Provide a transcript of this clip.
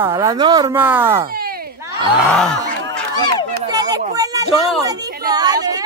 La Norma. Se le cuela el agua, dijo.